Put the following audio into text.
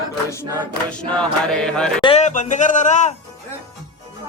कृष्ण कृष्ण हरे हरे. बंद कर जरा.